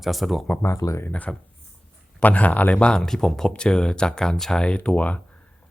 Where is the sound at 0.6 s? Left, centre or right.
Left.